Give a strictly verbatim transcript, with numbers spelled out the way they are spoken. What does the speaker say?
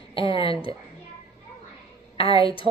And I told